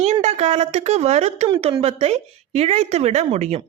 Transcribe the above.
நீண்ட காலத்துக்கு வருத்தும் துன்பத்தை இழைத்துவிட முடியும்.